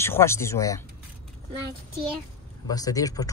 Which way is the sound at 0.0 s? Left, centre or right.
Centre.